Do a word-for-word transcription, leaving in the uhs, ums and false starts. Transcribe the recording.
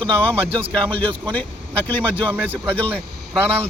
మద్యం స్కాములు చేసుకొని నకిలీ మద్యం అమ్మేసి ప్రజల్ని ప్రాణాలను.